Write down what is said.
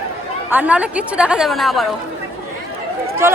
আর নাহলে কিচ্ছু দেখা যাবে না আবারও। চলো।